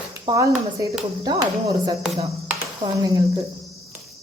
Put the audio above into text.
பால் நம்ம சேர்த்து கொடுத்துட்டா அதுவும் ஒரு சத்து தான் குழந்தைங்களுக்கு.